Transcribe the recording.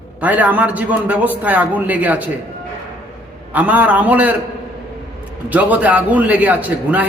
তাইলে আমার জীবন ব্যবস্থায় আগুন লেগে আছে, আমার আমলের জগতে আগুন লেগে আছে গুনাহের।